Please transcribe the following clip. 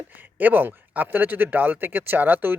এবং আপনারা যদি ডাল থেকে চারা তৈরি